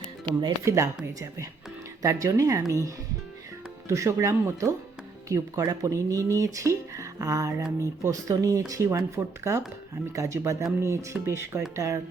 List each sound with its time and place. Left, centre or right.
0.6 s speech: right
2.0 s speech: right